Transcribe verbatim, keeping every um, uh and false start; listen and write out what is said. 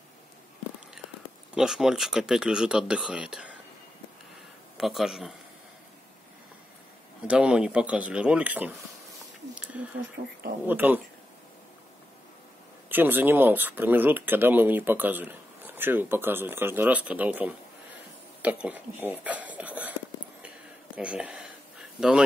Наш мальчик опять лежит, отдыхает. Покажем. Давно не показывали ролик с ним. Я просто устал Вот он лежать. чем занимался в промежутке, когда мы его не показывали. Что его показывать каждый раз, когда вот он так он, вот так. Скажи. Давно.